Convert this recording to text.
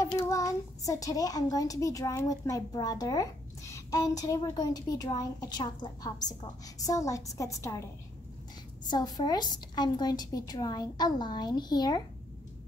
Everyone, so today I'm going to be drawing with my brother, and today we're going to be drawing a chocolate popsicle. So let's get started. So first I'm going to be drawing a line here.